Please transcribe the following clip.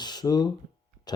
수.